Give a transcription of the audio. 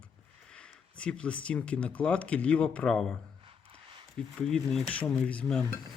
Ці пластинки накладки ліва-права. Відповідно, якщо ми візьмемо.